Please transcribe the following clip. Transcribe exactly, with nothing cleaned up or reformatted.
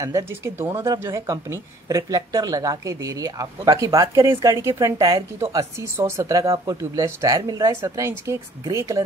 अंदर, जिसके दोनों तरफ जो है कंपनी रिफ्लेक्टर लगा के दे रही है आपको। बाकी बात करें इस गाड़ी के फ्रंट टायर की तो अस्सी सौ सत्रह का आपको ट्यूबलेस टायर मिल रहा है। सत्रह इंच के एक ग्रे कलर।